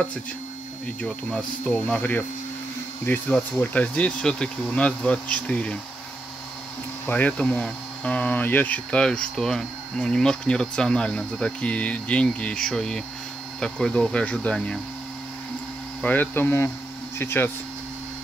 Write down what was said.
Идет у нас стол нагрев 220 вольт, а здесь все-таки у нас 24. Поэтому я считаю, что немножко нерационально за такие деньги еще и такое долгое ожидание. Поэтому сейчас